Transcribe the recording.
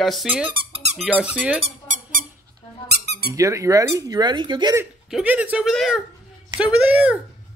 Guys see it? You guys see it? You get it? You ready? You ready? Go get it. Go get it. It's over there. It's over there.